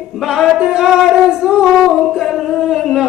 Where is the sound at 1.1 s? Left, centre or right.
Centre.